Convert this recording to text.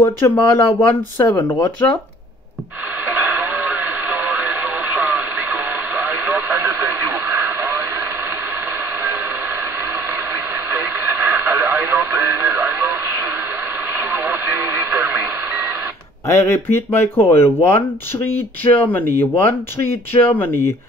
Guatemala 17, Roger. Sorry, no chance, because I not understand you. You give me the text, and I not sure what you tell me. I repeat my call. 13 Germany, 13 Germany.